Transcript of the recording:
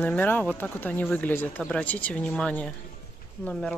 Номера вот так вот они выглядят. Обратите внимание. Номер.